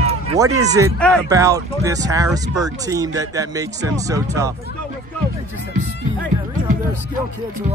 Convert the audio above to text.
What is it about this Harrisburg team that makes them so tough? They just have speed. You know, their skill kids are